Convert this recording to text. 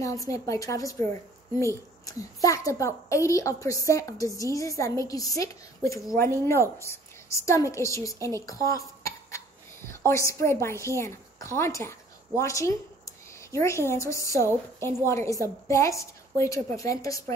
Announcement by Travis Brewer, me. Fact, about 80% of diseases that make you sick with runny nose, stomach issues, and a cough are spread by hand contact. Washing your hands with soap and water is the best way to prevent the spread.